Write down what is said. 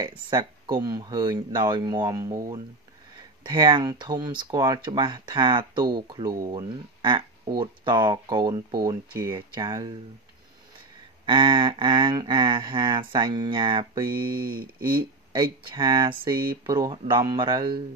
សឹកគុំហើញដោយមាំមួន ធាំងធំស្គាល់ច្បាស់ថាទូខ្លួន អអួតតកូនពូនជាចៅ អាអាងអាហាសញ្ញាពីអ៊ិអិច្ឆាស៊ីព្រោះដំរី។